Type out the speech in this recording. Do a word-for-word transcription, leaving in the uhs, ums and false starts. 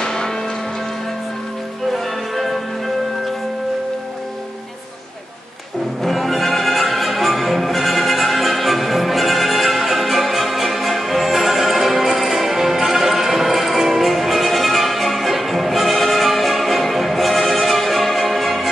(no speech)